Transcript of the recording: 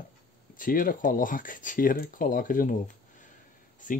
Tira, coloca, tira, coloca de novo. Assim.